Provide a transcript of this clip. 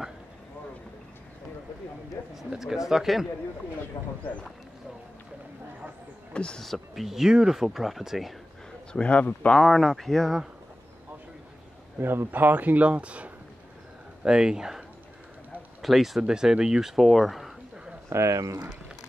So let's get stuck in. This is a beautiful property. So we have a barn up here. We have a parking lot, a place that they say they use for